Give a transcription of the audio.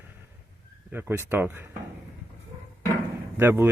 Якось так. Де були.